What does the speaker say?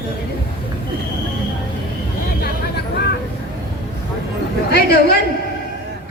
Ay, dawan.